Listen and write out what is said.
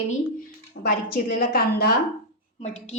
मी बारीक चिरलेला कांदा, मटकी.